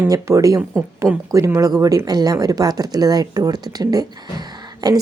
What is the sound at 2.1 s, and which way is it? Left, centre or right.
A woman's voice, right.